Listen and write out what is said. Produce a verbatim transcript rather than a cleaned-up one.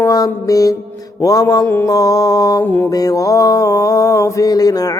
ربك وما الله بغافل.